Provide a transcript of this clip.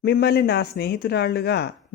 మిమ్మల్ని నా స్నేహితురాళ్లుగా.